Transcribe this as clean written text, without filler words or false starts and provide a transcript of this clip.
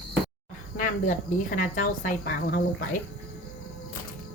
น้ำเดือดดีขนาดเจ้า ใส่ป๋าของเฮาลงไป